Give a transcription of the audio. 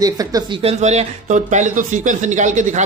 देख सकते हो सीक्वेंस भरे हैं। तो पहले तो सीक्वेंस निकाल के दिखा।